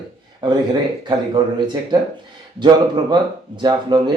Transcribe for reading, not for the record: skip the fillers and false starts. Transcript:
আবার এখানে খালি ঘর রয়েছে একটা। জলপ্রপাত জাফলংয়ে।